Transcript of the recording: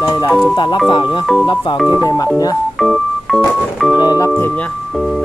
Đây là chúng ta lắp vào nhá, lắp vào cái bề mặt nhá. Đây lắp thêm nhá.